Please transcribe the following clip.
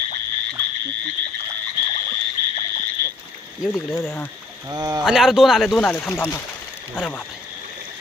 येऊ तिकडे, येऊ दे. हा, आले. अरे, दोन आले, दोन आले. थांब थांब थांब. अरे बापरे.